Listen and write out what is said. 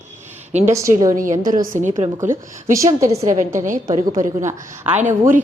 ఇండస్ట్రీలోని ఎందరో సినీ ప్రముఖులు విషయం తెలిసిన వెంటనే పరుగు పరుగున ఆయన ఊరి.